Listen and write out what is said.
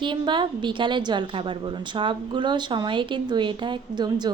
কিংবা বিকালের জলখাবার বলুন, সবগুলো সময়ে কিন্তু এটা একদম।